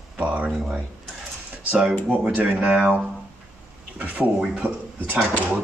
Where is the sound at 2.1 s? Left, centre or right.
Right.